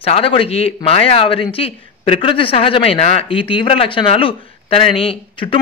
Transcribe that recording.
సాధకుడికి మాయ ఆవరించి ప్రకృతి సహజమైన ఈ తీవ్ర లక్షణాలు తనని.